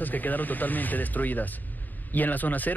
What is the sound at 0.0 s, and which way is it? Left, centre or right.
Speech, left.